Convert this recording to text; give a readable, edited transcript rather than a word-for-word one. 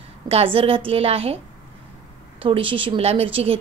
गाजर घातलेला आहे, थोडीशी शिमला मिरची घेतली.